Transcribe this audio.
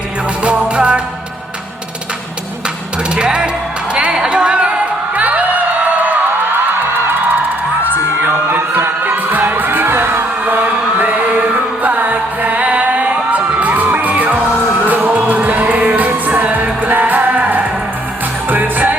ยอมบอกรัก โอเค Yeah, are you ready? Go! จะยอมเป็นแฟนกันไหมยังลังเลหรือปากแข็งจะยังไม่ยอมโลเลหรือเธอแกล้งเปิดใจ